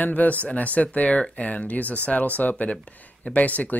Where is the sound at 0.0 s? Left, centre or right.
Left.